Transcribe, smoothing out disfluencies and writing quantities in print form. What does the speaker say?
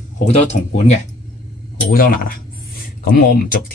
好多銅管嘅，好多嗱。咁我唔逐。